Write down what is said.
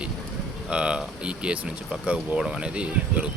ఈ కేసు నుంచి పక్కకు పోవడం అనేది జరుగుతుంది.